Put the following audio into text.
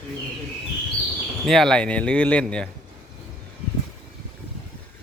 นี่อะไรเนี่ยลื้อเล่นเนี่ย